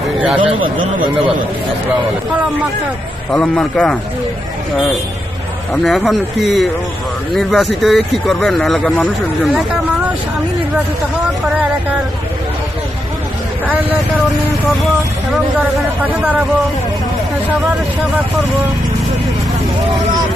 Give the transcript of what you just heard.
ধন্যবাদ, ধন্যবাদ। আসসালামু আলাইকুম। কলম মার্কা। কলম মার্কা। আপনি এখন কি নির্বাচিত হয়ে কি করবেন এলাকার মানুষের জন্য? এলাকার মানুষ, আমি নির্বাচিত হওয়ার পরে এলাকার উন্নয়ন করব এবং জনগণের পাশে দাঁড়াবো, সবার সেবা করব।